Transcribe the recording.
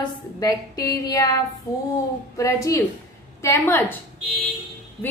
bacteria, ફૂગ, પ્રજીવ તેમજ